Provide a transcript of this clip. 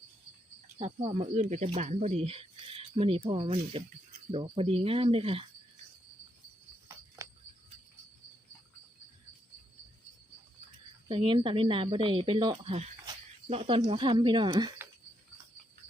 ถ้าพ้อมื้ออื่นก็จะบานพอดี มื้อนี้พ้อ มื้อนี้ก็ดอกพอดีงามเลยค่ะ แต่เงินสาวลินดาบ่ได้ไปเลาะค่ะ เลาะตอนหัวค่ำพี่น้อง